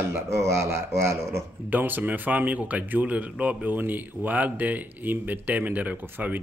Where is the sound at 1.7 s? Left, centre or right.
Right.